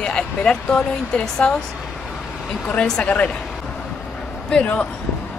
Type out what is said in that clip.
A esperar todos los interesados en correr esa carrera. Pero